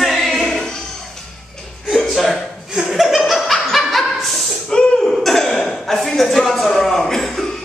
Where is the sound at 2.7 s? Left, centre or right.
Centre.